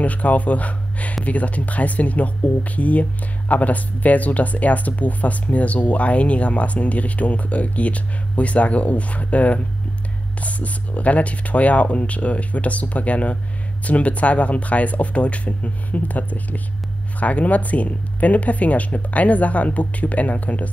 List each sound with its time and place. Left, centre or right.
0.0 s speech: left